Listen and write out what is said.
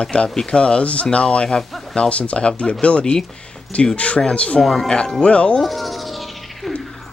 Like that, because now since I have the ability to transform at will,